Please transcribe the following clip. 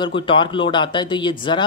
अगर कोई torque load आता है तो ये ज़रा